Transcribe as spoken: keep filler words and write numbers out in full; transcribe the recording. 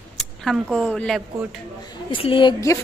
हमको lab coat इसलिए gift.